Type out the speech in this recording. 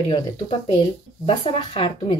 De tu papel, vas a bajar tu medida.